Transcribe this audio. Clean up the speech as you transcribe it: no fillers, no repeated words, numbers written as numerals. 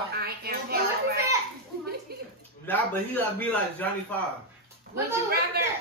I am a robot. Nah, but he gotta be like Johnny Five. Would you rather?